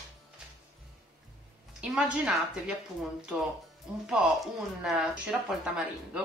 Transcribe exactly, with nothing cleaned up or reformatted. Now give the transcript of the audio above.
Immaginatevi appunto un po' un sciroppo al tamarindo.